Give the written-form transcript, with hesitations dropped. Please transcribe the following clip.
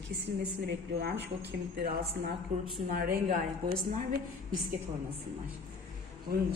Kesilmesini bekliyorlarmış. O kemikleri alsınlar, kurutsunlar, rengarenk boyasınlar ve misket oynasınlar. Bunun.